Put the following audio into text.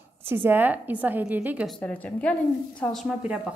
Sizə izah eləyə-eləyə göstərəcəm. Gəlin çalışma 1-ə baxaq.